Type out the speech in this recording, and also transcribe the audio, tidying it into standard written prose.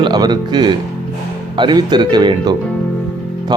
அவருக்கு அறிவித்திருக்க வேண்டும்.